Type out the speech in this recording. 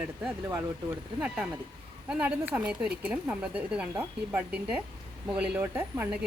എടുത്ത് അതിൽ വളമിട്ട് കൊടുത്തിട്ട് നട്ടാൽ മതി. അത് നടുന്ന സമയത്ത് ഒരിക്കലും നമ്മളത് ഇത് കണ്ടോ, ഈ ബഡിന്റെ മുകളിലോട്ട് മണ്ണ്.